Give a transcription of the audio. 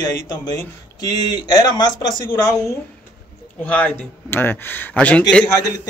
Aí também, que era mais para segurar o ride. É. A gente, esse ride ele